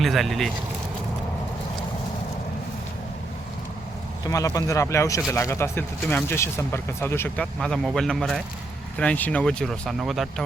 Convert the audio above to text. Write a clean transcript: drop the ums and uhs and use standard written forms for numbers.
झालेली आहे. तुम्हाला पण जर आपले औषधं लागत असतील तर तुम्ही आमच्याशी संपर्क साधू शकतात. माझा मोबाईल नंबर आहे 8390069058.